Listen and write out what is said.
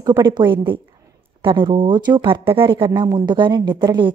సిగ్గుపడిపోయింది. తను రోజూ భర్తగారి కన్నా ముందుగానే నిద్రలేచి.